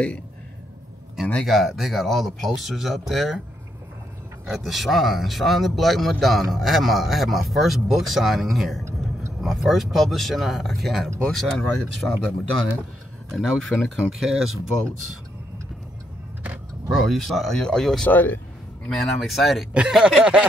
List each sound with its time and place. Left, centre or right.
1.2 s speech: centre
1.5 s a man's voice: centre
4.5 s a man's voice: centre
13.3 s a man's voice: centre
16.9 s a man's voice: centre
18.0 s speech: left
18.9 s a man's voice: centre
19.7 s speech: centre